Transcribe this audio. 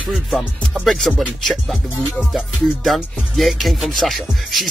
Food, fam. I beg somebody check back the route of that food, Dan. Yeah, it came from Sasha. She